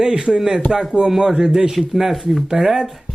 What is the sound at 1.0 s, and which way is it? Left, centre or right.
A man's voice, centre.